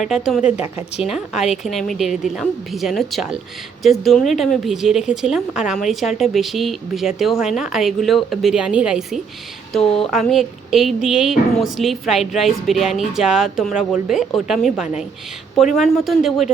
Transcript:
এটা তোমাদের দেখাচ্ছি না। আর এখানে আমি ঢেলে দিলাম ভিজানো চাল। জাস্ট 2 মিনিট আমি ভিজিয়ে রেখেছিলাম। আর আমার এই চালটা বেশি ভিজাতেও হয় না, আর এগুলো বিরিয়ানি রাইসই। তো আমি এই দিয়েই mostly fried rice, biryani যা তোমরা বলবে ওটা আমি বানাই। পরিমাণ মতন দেবো এটা।